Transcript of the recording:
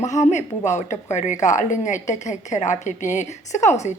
မဟာမိတ်ပူးပေါင်းတပ်ဖွဲ့တွေကအလစ်ငိုက်တိုက်ခိုက်ခဲ့တာဖြစ်ပြီးစစ်ကောင်စီ